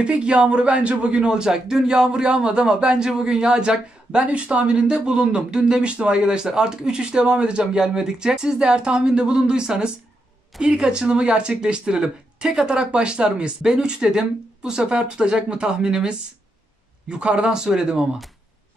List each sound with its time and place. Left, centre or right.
0.0 s a man's voice: right
1.3 s a man's voice: right
7.8 s a man's voice: right
13.6 s speech: right